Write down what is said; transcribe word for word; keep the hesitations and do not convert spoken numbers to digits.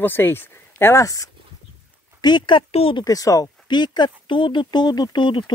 Vocês, elas pica tudo, pessoal. Pica tudo, tudo, tudo, tudo.